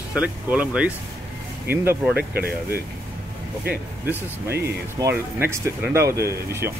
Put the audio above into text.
Select Kolam rice, இந்த product கிடையாது. Okay, this is my small. Next ரெண்டாவது விஷயம்.